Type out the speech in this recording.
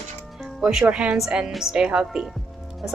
Wash your hands and stay healthy.